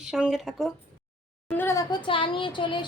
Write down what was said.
সঙ্গে থাকো। বন্ধুরা দেখো, চা নিয়ে চলে।